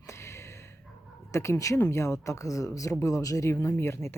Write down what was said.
Таким чином, я от так зробила вже рівномірний.